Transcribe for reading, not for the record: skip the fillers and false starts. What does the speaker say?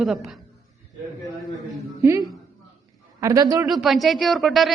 ಹೌದಪ್ಪ. ಅರ್ಧ ದುಡ್ಡು ಪಂಚಾಯತಿ ಅವ್ರು ಕೊಟ್ಟಾರೆ.